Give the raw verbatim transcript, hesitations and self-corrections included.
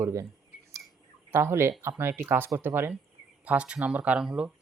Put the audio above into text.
করবেন? তাহলে আপনারা একটি কাজ করতে পারেন। ফার্স্ট নম্বর কারণ হলো।